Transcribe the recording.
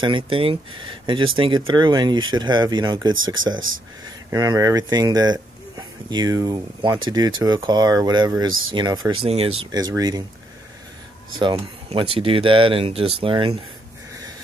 Anything, and just think it through, and you should have, you know, good success. Remember, everything that you want to do to a car or whatever is, you know, first thing is reading. So once you do that and just learn,